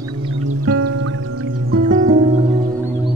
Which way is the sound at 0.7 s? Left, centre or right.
Right.